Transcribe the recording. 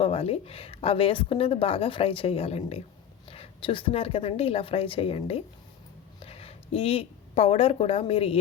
ఆ వేసుకున్నది బాగా ఫ్రై చేయాలండి. చూస్తున్నారు కదండి, ఇలా ఫ్రై చేయండి. ఈ పౌడర్ కూడా మీరు.